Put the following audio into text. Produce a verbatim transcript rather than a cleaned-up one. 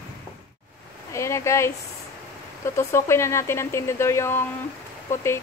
Ayan na guys. Tutusukin na natin ng tinidor yung potato.